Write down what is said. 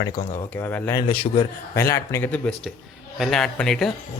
பண்ணிக்கோங்க, ஓகேவா? வெல்லம் இல்லை சுகர், வெல்லம் ஆட் பண்ணிக்கிறது பெஸ்ட்டு. வெல்லம் ஆட் பண்ணிவிட்டு.